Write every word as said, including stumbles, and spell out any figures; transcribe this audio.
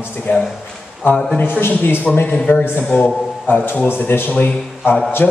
Together. Uh, the nutrition piece, we're making very simple uh, tools additionally. Uh, just